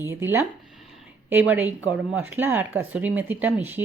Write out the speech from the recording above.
দিয়ে দিলাম। এবার এই গরম মশলা আর কাসুরি মেথিটা মিশিয়ে।